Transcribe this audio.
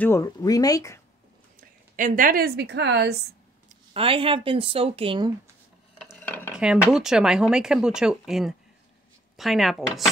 Do a remake. And that is because I have been soaking kombucha, my homemade kombucha, in pineapples.